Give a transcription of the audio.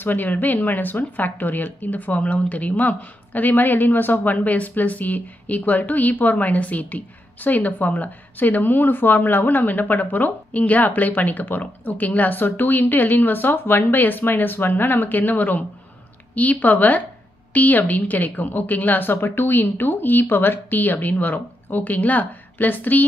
1 divide by n minus 1 factorial. இந்த ஃபார்முலாவும் தெரியுமா? அதே மாதிரி L inverse of 1 by s plus a equal to e power minus at. So இந்த formula. So இந்த மூணு ஃபார்முலாவும் நம்ம என்ன பண்ண போகிறோம்? இங்கே அப்ளை பண்ணிக்க போகிறோம். ஓகேங்களா? So 2 into L inverse of 1 by s minus 1னா நமக்கு என்ன வரும்? E power D அப்படின்னு கிடைக்கும். ஓகேங்களா? ஸோ அப்போ 2 into e power D அப்படின்னு வரும். ஓகேங்களா? ப்ளஸ் 3.